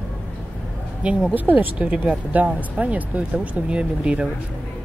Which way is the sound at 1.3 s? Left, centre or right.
Right.